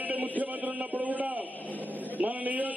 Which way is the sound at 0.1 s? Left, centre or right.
Right.